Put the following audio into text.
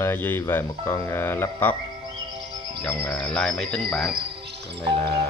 Duy về một con laptop dòng lai máy tính bảng. Con này là.